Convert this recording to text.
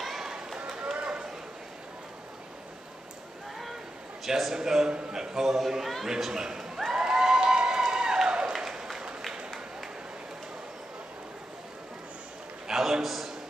Jessica Nicole Richmond. Alex